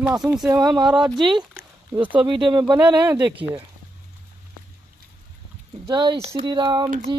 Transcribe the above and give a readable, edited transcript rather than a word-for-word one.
मासूम सेवा है महाराज जी। दोस्तों वीडियो में बने रहे, देखिए। जय श्री राम जी।